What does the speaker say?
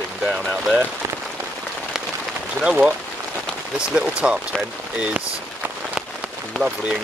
Down out there. And you know what? This little Tarptent is lovely and